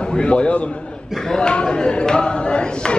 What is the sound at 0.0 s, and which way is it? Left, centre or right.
Speech, left.